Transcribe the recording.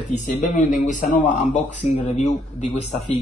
E benvenuti in questa nuova unboxing review di questa.